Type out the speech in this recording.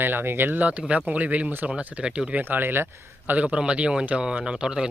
அவங்க எல்லாத்துக்கும் வேப்பங்குழி வேலி மசாலா ஒன்றா சேர்த்து கட்டி விடுவேன் காலையில். அதுக்கப்புறம் மதியம் கொஞ்சம் நம்ம தோட்டத்தை.